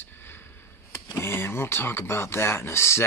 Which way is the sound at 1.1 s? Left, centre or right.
Left.